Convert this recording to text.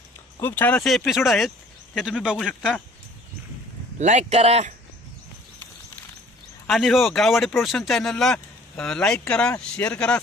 खूप छान असे एपिसोड आहेत, ते तुम्ही बघू शकता. लाईक करा. आणि हो, गाववाडी प्रोडक्शन चॅनलला लाईक करा, शेअर करा.